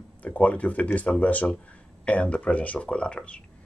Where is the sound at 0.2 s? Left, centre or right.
Left.